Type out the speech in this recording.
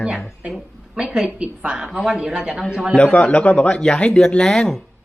เนี่ยเป็นไม่เคยปิดฝาเพราะว่าเดี๋ยวเราจะต้องช้อน แล้วก็บอกว่าอย่าให้เดือดแรง